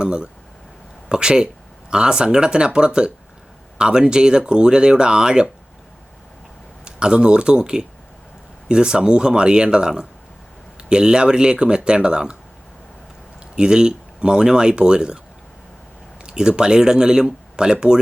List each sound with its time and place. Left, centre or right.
0.0 s speech: centre
6.8 s speech: centre
13.6 s speech: centre
16.2 s speech: centre